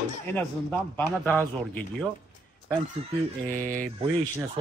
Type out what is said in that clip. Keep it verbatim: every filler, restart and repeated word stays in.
En azından bana daha zor geliyor. Ben çünkü e, boya işine